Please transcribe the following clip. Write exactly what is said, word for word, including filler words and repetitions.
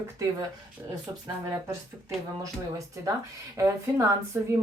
Перспективи, е, собственно говоря, перспективи, можливості, да? Е, Фінансові.